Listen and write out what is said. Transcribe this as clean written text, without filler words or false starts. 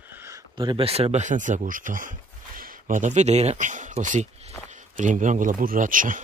Dovrebbe essere abbastanza corto. Vado a vedere, così riempio anche la burraccia.